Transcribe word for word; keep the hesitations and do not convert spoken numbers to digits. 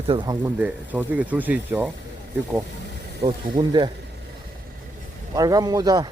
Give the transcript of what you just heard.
한 군데 저쪽에 줄 수 있죠. 있고 또 두 군데 빨간 모자.